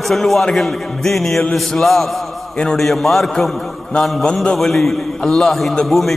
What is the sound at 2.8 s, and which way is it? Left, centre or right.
A man's voice, centre.